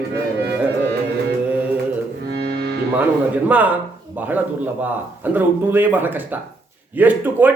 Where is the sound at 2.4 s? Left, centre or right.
Right.